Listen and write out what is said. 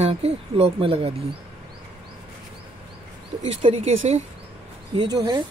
यहाँ के लॉक में लगा दिए। तो इस तरीके से ये जो है।